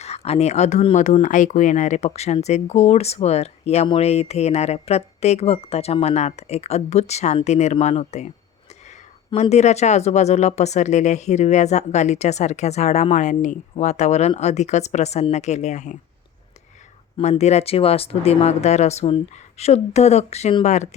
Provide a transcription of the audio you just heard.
आणि अधूनमधून ऐकू येणारे पक्ष्यांचे गोड स्वर यामुळे इथे येणाऱ्या प्रत्येक भक्ताच्या मनात एक अद्भुत शांती निर्माण होते. मंदिराच्या आजूबाजूला पसरलेल्या हिरव्या गालिच्यासारख्या झाडामाळ्यांनी वातावरण अधिकच प्रसन्न केले आहे. मंदिराची वास्तू दिमाखदार असून शुद्ध दक्षिण भारतीय.